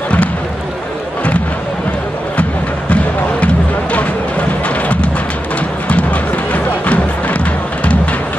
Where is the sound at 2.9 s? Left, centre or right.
Left.